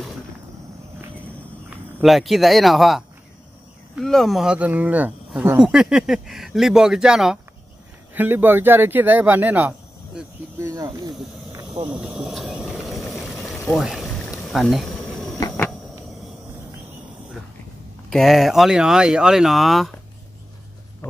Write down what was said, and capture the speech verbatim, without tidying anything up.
来记得呢话。那么哈的呢？ လီဘောကကြနော်လီဘောကကြရခိတဲ့ဘာနေနော် โอ้ยอันนี้แกออลีเนาะอีออลีเนาะ။